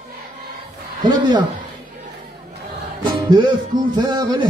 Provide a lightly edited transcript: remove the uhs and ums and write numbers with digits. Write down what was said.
Très bien. Fkut-aɣ.